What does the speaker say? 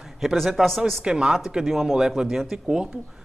Representação esquemática de uma molécula de anticorpo.